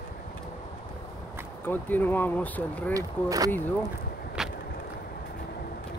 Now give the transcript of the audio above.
Continuamos el recorrido.